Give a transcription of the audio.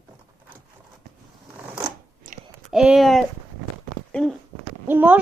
І можна.